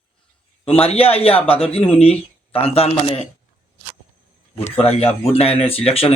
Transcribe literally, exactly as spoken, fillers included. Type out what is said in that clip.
তো মারিয়া আইয়া বাদর দিন শুনি টান টান মানে ভোট করাইয়া ভোট নাই সিলেকশন।